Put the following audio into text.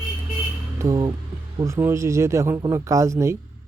তো পুরুষ মানুষের যেহেতু এখন কোনো কাজ নেই।